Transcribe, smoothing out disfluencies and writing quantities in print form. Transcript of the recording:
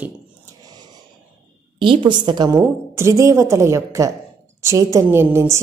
ఈ పుస్తకము త్రిదేవతల యొక్క చైతన్యం నుంచి.